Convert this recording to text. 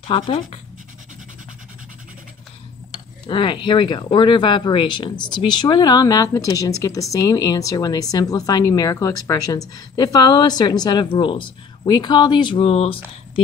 Topic. All right, here we go. Order of operations. To be sure that all mathematicians get the same answer when they simplify numerical expressions, they follow a certain set of rules. We call these rules the